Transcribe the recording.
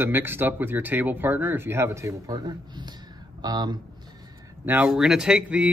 Mixed up with your table partner, if you have a table partner. Now we're going to take